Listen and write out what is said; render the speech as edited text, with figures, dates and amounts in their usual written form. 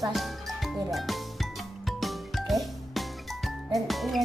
Pas tidak. Oke. Dan ini.